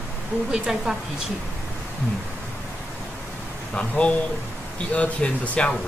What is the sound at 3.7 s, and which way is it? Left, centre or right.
Speech, left.